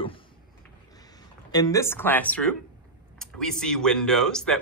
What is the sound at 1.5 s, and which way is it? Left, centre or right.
Speech, centre.